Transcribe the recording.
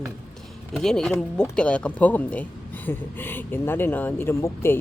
이제는 이런 목대가 약간 버겁네. 옛날에는 이런 목대.